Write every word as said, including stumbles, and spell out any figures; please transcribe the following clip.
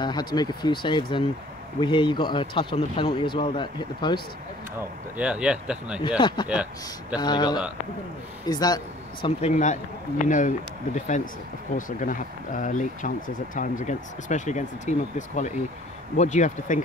Uh, had to make a few saves, and we hear you got a touch on the penalty as well that hit the post. Oh, yeah, yeah, definitely, yeah, yeah, definitely got that. Is that something that, you know, the defence, of course, are gonna have uh, late chances at times against, especially against a team of this quality? What do you have to think